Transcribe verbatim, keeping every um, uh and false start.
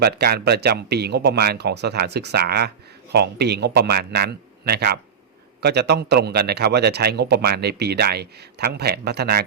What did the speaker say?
บัติการประจำปีงบประมาณของสถานศึกษาของปีงบประมาณนั้นนะครับ ก็จะต้องตรงกันนะครับว่าจะใช้งบประมาณในปีใด ทั้งแผนพัฒนา